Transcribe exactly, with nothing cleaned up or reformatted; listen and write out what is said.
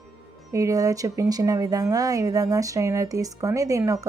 వీడియోలో చూపించిన విధంగా ఈ విధంగా స్ట్రైనర్ తీసుకొని దీన్ని ఒక.